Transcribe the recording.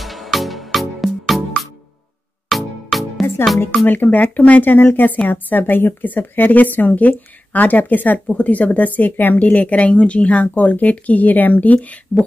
अस्सलाम वालेकुम, welcome back to my channel. कैसे हैं आप सब? I hope कि सब खैरियत से होंगे। आज आपके साथ बहुत ही ज़बरदस्त से एक रेमडी लेकर आई हूँ। जी हाँ, कोलगेट की ये रेमडी।